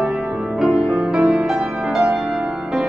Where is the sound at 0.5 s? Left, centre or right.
Centre.